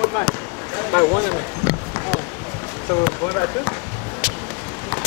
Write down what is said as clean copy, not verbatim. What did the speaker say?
By 1 mm. Oh. So we're going by 2?